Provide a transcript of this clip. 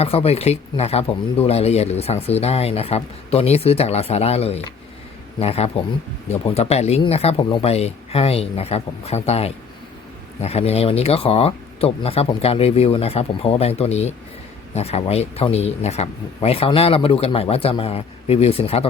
เข้าไปคลิกนะครับผมดูรายละเอียดหรือสั่งซื้อได้นะครับ ตัวนี้ซื้อจาก Lazada เลย นะครับผมเดี๋ยวผมจะแปะลิงก์นะครับผมลงไปให้นะครับผมข้างใต้ นะครับยังไงวันนี้ก็ขอจบนะครับผมการรีวิวนะครับผม power bank ตัวนี้ นะครับไว้เท่านี้นะครับ ไว้คราวหน้าเรามาดูกันใหม่ว่าจะมารีวิวสินค้าตัว